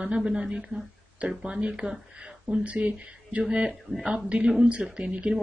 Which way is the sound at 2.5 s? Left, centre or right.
Right.